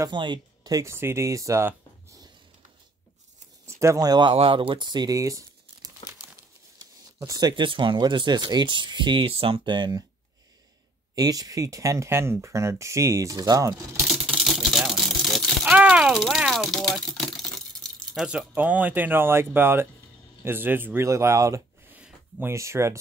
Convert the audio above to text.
Definitely take CDs. It's definitely a lot louder with CDs. Let's take this one. What is this? HP something. HP 1010 printer. Jesus, I don't think that one needs it. Oh, loud, boy. That's the only thing I don't like about it, is it's really loud when you shred.